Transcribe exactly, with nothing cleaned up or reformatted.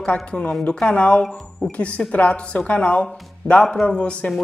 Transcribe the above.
Aqui o nome do canal, o que se trata o seu canal, dá para você